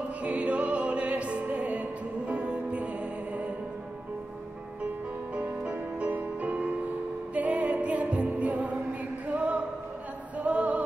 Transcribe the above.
Jirones de tu piel. De ti aprendió mi corazón.